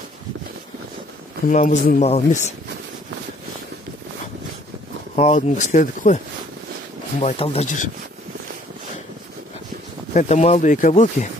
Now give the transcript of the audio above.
Мына біздің мал емес. Ауылдың кісілердікі ғой. Байталдар жүр. Это молодые кобылки.